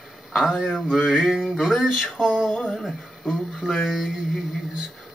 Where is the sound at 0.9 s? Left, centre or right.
Centre.